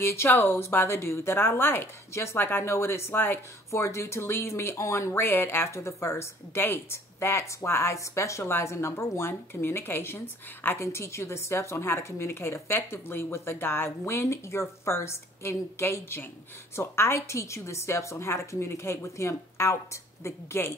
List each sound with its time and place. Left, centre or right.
0.0 s speech: left
3.7 s speech: left